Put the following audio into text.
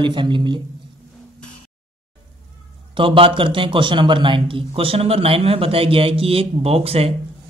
Family मिले। तो अब बात करते हैं क्वेश्चन नंबर 9 की। क्वेश्चन नंबर 9 में बताया गया है कि एक बॉक्स है।